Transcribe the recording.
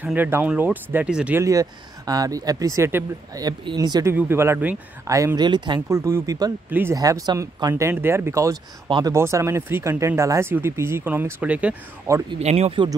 Downloads, that is really appreciative initiative you people are doing. I am really thankful to you people. Please have some content there because वहाँ पे बहुत सारा मैंने free content डाला है CUET PG economics को लेके, और any of your.